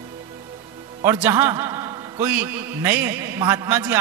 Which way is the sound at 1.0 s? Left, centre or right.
Centre.